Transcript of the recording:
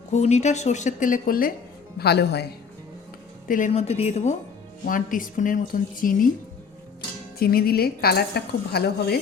ঘুগনিটা সর্ষের তেলে করলে ভালো হয়। তেলের মধ্যে দিয়ে দেবো 1 টিস্পুনের মতন চিনি। চিনি দিলে কালারটা খুব ভালো হবে।